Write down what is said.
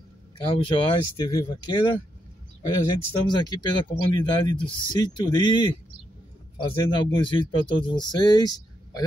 Cabo Joás, TV Vaqueira. Olha, a gente estamos aqui pela comunidade do Cituri, fazendo alguns vídeos para todos vocês. Olha.